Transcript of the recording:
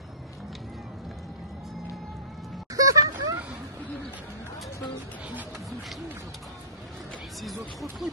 S'ils ont trop.